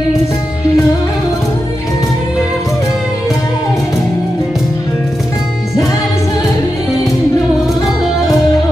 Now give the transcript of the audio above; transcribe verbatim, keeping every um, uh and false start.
No, yeah, yeah, yeah. 'Cause I deserve it, no.